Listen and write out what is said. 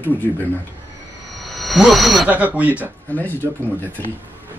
Tu ujui Bernard. Huyo pia unataka kuita. Anaishi japo moja 3.